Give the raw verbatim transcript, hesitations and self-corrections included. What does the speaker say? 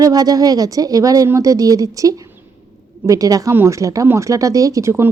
ভাজা হয়ে গেছে। এবার এর মধ্যে দিয়ে দিচ্ছি বেটে রাখা মশলাটা। মশলাটা দিয়ে কিছুক্ষণ।